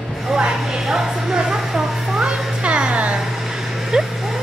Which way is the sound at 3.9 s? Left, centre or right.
Centre.